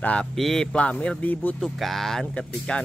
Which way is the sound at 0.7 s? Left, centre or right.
Centre.